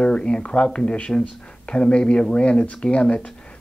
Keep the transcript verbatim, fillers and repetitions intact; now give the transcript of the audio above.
And crop conditions kind of maybe have ran its gamut.